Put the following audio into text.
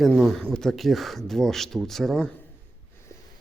Отаких два штуцера.